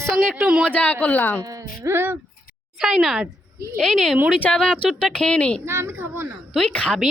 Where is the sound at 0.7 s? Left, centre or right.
Left.